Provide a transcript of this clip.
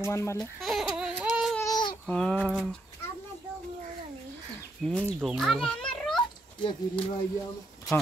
भगवान वाले। हाँ। दो मोर। ये। हाँ।